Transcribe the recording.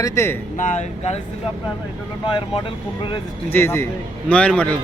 গাড়িতে? না, গাড়ি ছিল আপনার, এটা হলো 9-এর মডেল, 15 রেজিস্ট্রেশন। জি জি, 9-এর মডেল।